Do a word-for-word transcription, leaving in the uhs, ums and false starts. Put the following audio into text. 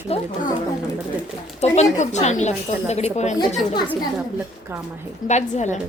त्यांचा phone number देते. तो पण खूप छान लागतो दगडी पोह्यांचा चिवडा. सुद्धा आपलं काम आहे. बास झाला.